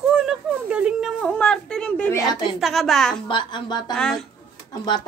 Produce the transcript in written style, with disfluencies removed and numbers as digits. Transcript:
Naku, galing naman umarte ng baby. Sabi natin, Artista ka ba? Ang batang Ah? Ang batang.